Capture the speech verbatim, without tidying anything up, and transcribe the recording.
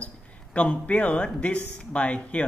Compare this by here.